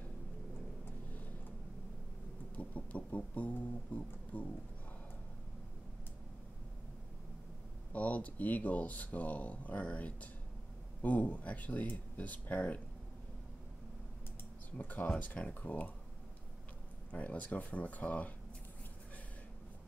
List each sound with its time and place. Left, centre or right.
2.5 s speech: left
7.9 s speech: left
14.8 s speech: left
17.1 s speech: left